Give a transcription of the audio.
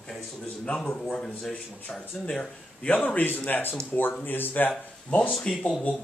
Okay, so there's a number of organizational charts in there. The other reason that's important is that most people will